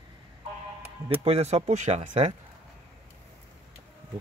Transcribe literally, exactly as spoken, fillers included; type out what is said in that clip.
Depois é só puxar, certo? Vou